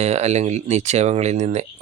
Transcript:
അല്ലെങ്കിൽ നിക്ഷേപങ്ങളിൽ നിന്ന്.